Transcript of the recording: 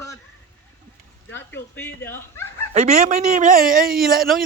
เดี๋ยวจุกพี่เดี๋ยว ไอ้บีมไอ้นี่ไม่ใช่ไอ้อีแหละน้อง